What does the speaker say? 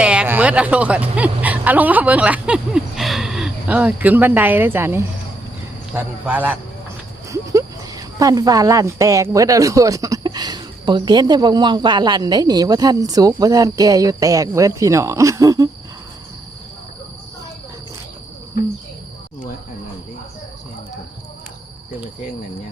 ตกเบิดเอาโลด เอาลงมาเบิ่งล่ะ เออขึ้นบันไดเลยจ้ะนี่ สันฟ้าละ พันฟ้าลั่นแตกเบิดเอาโลด บ่เห็นแต่บักม่วงฟ้าลั่นได้หนิ บ่ทันสุกบ่ทันแก่อยู่แตกเบิดพี่น้อง หน่วยอันนั้นที่แซงพุ่น แต่ว่าแซงนั่นยั